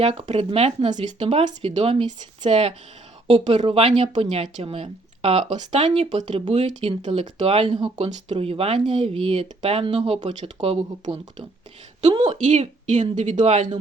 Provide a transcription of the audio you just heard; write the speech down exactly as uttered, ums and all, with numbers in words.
Як предметна змістова свідомість – це оперування поняттями, а останні потребують інтелектуального конструювання від певного початкового пункту. Тому і в індивідуальному.